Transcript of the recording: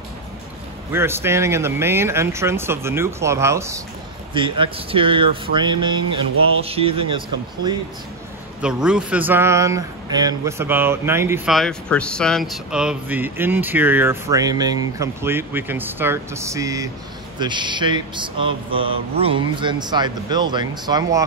We are standing in the main entrance of the new clubhouse. The exterior framing and wall sheathing is complete. The roof is on, and with about 95% of the interior framing complete, we can start to see the shapes of the rooms inside the building. So I'm walking.